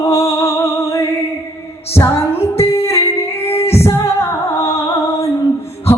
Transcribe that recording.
শান্তির নিশান।